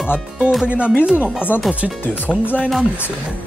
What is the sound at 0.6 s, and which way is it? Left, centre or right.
Music, right.